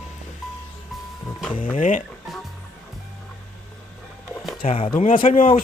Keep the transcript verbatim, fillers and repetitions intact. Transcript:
이렇게. 자, 너무나 설명하고.